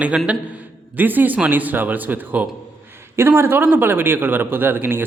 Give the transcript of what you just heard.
Manikandan. This is Mani's travels with hope. இது மாதிரி தொடர்ந்து பல வீடியோக்கள் வரப்போது. அதுக்கு நீங்கள்